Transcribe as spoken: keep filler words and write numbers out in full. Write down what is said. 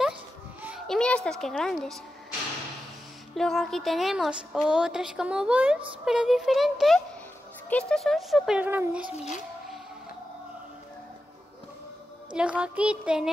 Y mira estas qué grandes. Luego aquí tenemos otras como balls, pero diferentes. Que estas son súper grandes, mirad. Luego aquí tenemos